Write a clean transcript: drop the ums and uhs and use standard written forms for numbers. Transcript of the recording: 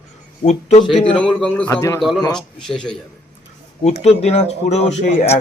সেই তৃণমূল কংগ্রেস নামক দলও শেষ হয়ে যাবে। উত্তর দিনাজপুরেও সেই।